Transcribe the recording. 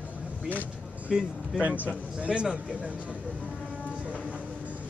Paint. Pen, sir. Pen on cap.